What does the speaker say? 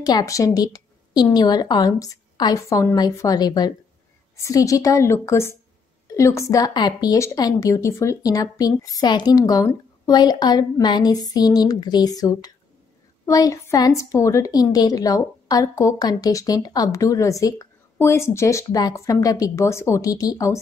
Captioned it, "In your arms, I found my forever." Sreejita looks the happiest and beautiful in a pink satin gown, while her man is seen in grey suit. While fans poured in their love, her co-contestant Abdu Rozik, who is just back from the Bigg Boss OTT house,